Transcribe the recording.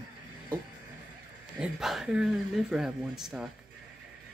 Oh, and Pyra and Mythra have one stock.